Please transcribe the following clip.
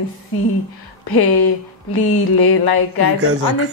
Siphelele. Like, guys, and honestly,